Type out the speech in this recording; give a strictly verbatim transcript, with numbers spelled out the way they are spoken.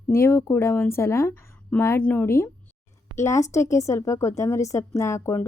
ನೀವು ಕೂಡ ಒಂದು ಸಲ ಮಾಡಿ ನೋಡಿ. ಲಾಸ್ಟಕ್ಕೆ ಸ್ವಲ್ಪ ಕೊತ್ತಂಬರಿ ಸೊಪ್ಪನ್ನ ಹಾಕ್ಕೊಂಡು.